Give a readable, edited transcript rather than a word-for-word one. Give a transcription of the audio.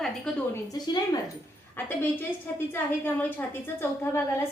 अधिक 2 इंच शिलाई मार्जिन. आता 42 छातीचा आहे, त्यामुळे छातीचा चौथा भागाला.